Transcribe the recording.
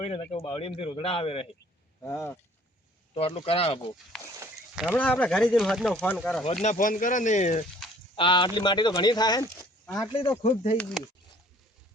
ને કે બાવળી રોદડા આવે રહે. હા. તો આટલું કરાવ આપો. હમણાં આપણે ઘરે જઈને હોજનો ફોન કરો. રોજના ફોન કરે ને, આ આટલી માટી તો ઘણી થાય ને. આટલી તો ખૂબ થઈ ગઈ.